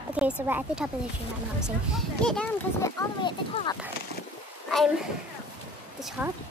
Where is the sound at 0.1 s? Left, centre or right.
Centre.